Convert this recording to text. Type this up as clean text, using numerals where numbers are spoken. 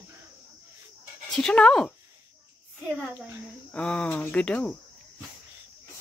छिटो न हौ। सेवा गर्ने। गुड हौ।